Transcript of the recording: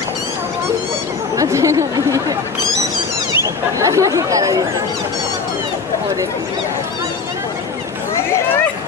No tiene. Cara dice. Pobre.